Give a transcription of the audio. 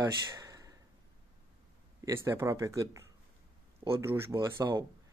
Este aproape cât o drujbă sau.